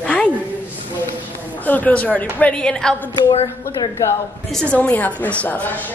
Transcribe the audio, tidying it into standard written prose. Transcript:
Hi. Little girls are already ready and out the door. Look at her go. This is only half my stuff.